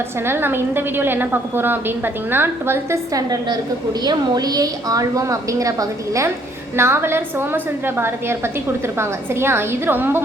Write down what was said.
Channel. நம்ம இந்த வீடியோவில் என்ன பார்க்க போகிறோம் அப்படின்னு பார்த்தீங்கன்னா, 12th ஸ்டாண்டர்டில் இருக்கக்கூடிய மொழியை ஆள்வோம் அப்படிங்கிற பகுதியில் நாவலர் சோமசுந்தர பாரதியார் பற்றி கொடுத்துருப்பாங்க. சரியா? இது ரொம்ப